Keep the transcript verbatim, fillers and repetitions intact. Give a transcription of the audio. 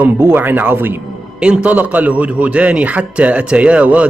ينبوع عظيم. انطلق الهدهدان حتى أتيا.